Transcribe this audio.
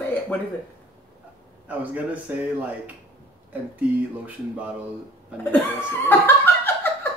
Say it. What is it? I was gonna say like empty lotion bottle on your dresser.